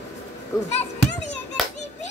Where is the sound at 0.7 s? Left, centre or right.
Left.